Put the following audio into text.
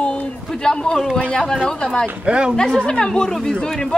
Peter Mburu wenye anauza maji. Na siseme Mburu vizuri.